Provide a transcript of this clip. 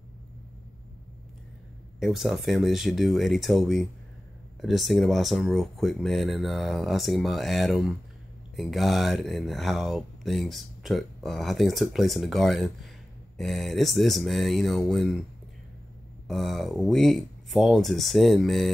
Hey, what's up, family? It's your dude, Eddie Toby. I'm just thinking about something real quick, man. And I was thinking about Adam and God and how things took place in the garden. And it's this, man. You know, when we fall into sin, man,